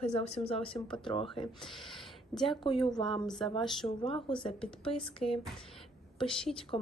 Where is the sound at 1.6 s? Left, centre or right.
Centre.